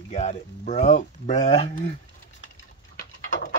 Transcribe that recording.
Got it broke, bruh.